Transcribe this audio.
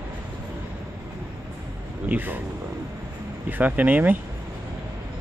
You fucking hear me?